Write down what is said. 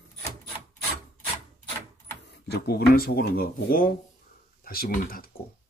이쪽 부분을 속으로 넣어보고 다시 문 닫고.